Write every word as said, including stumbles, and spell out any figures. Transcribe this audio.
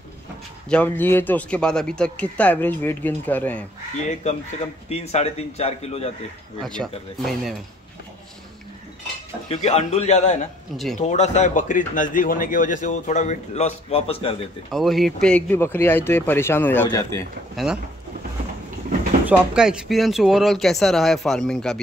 जब लिए तो उसके बाद अभी तक कितना average weight gain कर रहे हैं? ये कम से कम तीन साढ़े तीन चार किलो जाते हैं वेट अच्छा गेन कर रहे हैं। महीने में। क्योंकि अंडुल ज्यादा है ना, जी। थोड़ा सा बकरी नजदीक होने की वजह से वो थोड़ा वेट लॉस वापस कर देते। और वो हीट पे एक भी बकरी आई तो ये परेशान हो जाता हो जाते हैं। है ना। सो आपका एक्सपीरियंस ओवरऑल कैसा रहा है फार्मिंग का अभी?